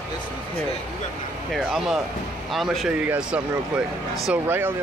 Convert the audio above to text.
Here, I'm gonna show you guys something real quick. So right on the